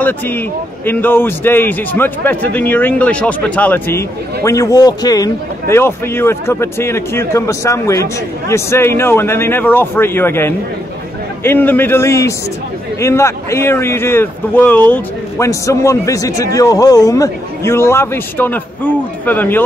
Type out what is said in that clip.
In those days, it's much better than your English hospitality. When you walk in, they offer you a cup of tea and a cucumber sandwich. You say no, and then they never offer it you again. In the Middle East, in that area of the world, when someone visited your home, you lavished on a food for them. You